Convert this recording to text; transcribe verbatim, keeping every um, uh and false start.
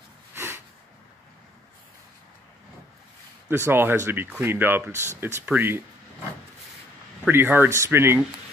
This all has to be cleaned up. It's, it's pretty, pretty hard spinning.